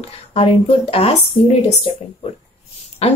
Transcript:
Our input as unit step input. And